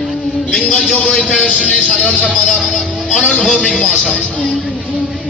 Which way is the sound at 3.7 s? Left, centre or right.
Centre.